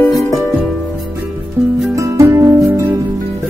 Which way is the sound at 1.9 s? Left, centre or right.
Right.